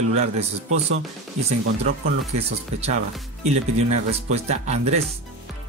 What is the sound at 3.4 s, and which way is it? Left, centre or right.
Speech, centre.